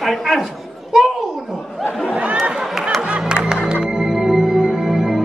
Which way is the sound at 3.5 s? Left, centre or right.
Right.